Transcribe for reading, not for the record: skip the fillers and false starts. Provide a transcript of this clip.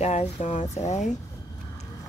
Guys doing today?